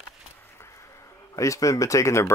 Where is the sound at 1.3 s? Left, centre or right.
Left.